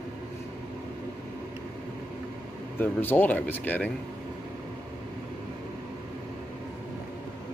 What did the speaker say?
The result I was getting.